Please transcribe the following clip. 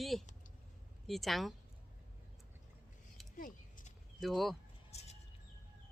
ดีจัง ดู